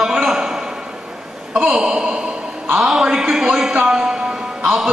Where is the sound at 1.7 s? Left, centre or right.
Centre.